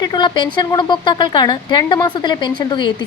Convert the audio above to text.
Pension ഗുണഭോക്താക്കൾക്കാണ് 2 മാസത്തിലെ pension തുക.